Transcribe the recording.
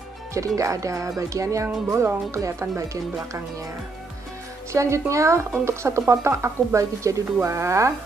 Jadi nggak ada bagian yang bolong, kelihatan bagian belakangnya. Selanjutnya untuk satu potong aku bagi jadi dua.